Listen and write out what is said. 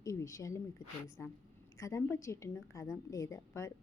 ఈ విషయాలు మీకు తెలుసా? కదంబ చెట్టును కదం లేదా బర్.